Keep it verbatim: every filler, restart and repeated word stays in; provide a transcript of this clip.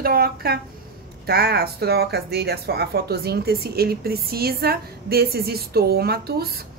Troca, tá? As trocas dele, a fotossíntese, ele precisa desses estômatos.